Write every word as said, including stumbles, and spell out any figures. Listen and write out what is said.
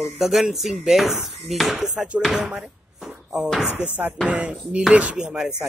Gagan Singh base music के साथ जुड़े हुए हमारे, और इसके साथ में नीलेश भी हमारे साथ।